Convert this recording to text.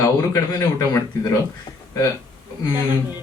ಅವರು ಕಡಿಮೆನೆ ಊಟ ಮಾಡ್ತಿದ್ರು.